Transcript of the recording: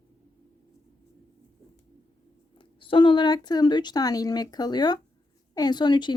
Son olarak tığımda 3 tane ilmek kalıyor. En son 3